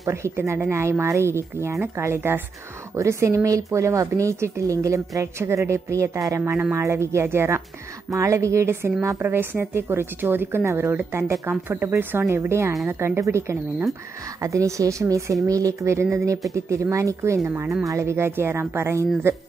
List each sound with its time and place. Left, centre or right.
0.0 s speech: right
3.0 s speech: right
5.4 s speech: right
6.5 s speech: right
6.8 s speech: right
8.1 s speech: right
9.1 s speech: right
12.3 s speech: right
14.4 s speech: right
15.4 s speech: right